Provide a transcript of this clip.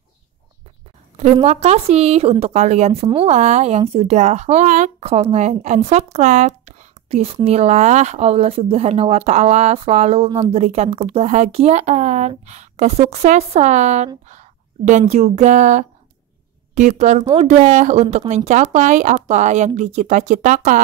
Terima kasih untuk kalian semua yang sudah like, comment, and subscribe. Bismillah, Allah Subhanahu wa Ta'ala selalu memberikan kebahagiaan, kesuksesan, dan juga dipermudah untuk mencapai apa yang dicita-citakan.